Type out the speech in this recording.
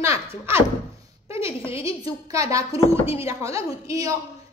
Un attimo, allora, prendete i fiori di zucca da crudi, mi raccomando, da crudi. Io